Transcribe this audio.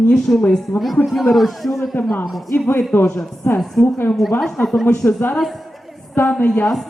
Лист. Вони хотіли розчулити маму. І ви теж. Все, слухаємо уважно, тому що зараз стане ясно.